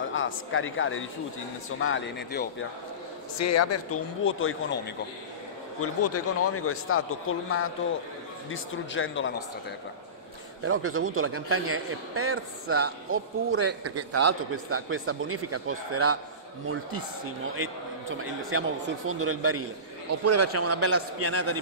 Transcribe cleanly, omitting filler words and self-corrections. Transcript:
A scaricare rifiuti in Somalia e in Etiopia, si è aperto un vuoto economico. Quel vuoto economico è stato colmato distruggendo la nostra terra. Però a questo punto la campagna è persa, oppure, perché tra l'altro questa bonifica costerà moltissimo e insomma siamo sul fondo del barile, oppure facciamo una bella spianata di